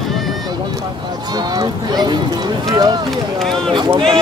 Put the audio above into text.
3-3 Oki and 1.